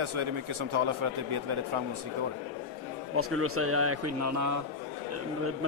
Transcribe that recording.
Så är det mycket som talar för att det blir ett väldigt framgångsrikt år. Vad skulle du säga är skillnaderna med